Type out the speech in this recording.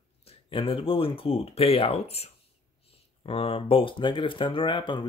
And it will include payouts, both negative tender app and